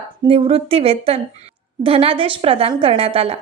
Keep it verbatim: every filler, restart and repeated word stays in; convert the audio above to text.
निवृत्ती वेतन धनादेश प्रदान करण्यात आला.